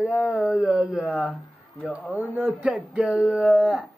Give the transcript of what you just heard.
世の中。